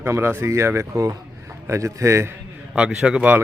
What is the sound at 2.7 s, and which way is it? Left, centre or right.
Speech, centre.